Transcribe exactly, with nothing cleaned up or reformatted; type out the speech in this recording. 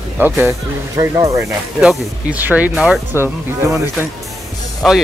Okay. We're trading art right now. Yeah. Okay, he's trading art, so he's doing his thing. Oh yeah.